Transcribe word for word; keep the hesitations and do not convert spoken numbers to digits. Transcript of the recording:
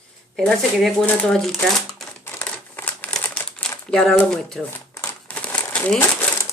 Esperarse que voy a con una toallita. Y ahora lo muestro. ¿Eh?